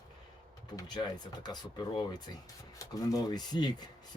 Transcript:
Получається така суперовий цей кленовий сік.